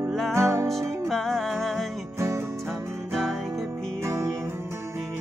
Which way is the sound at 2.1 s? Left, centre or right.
Right.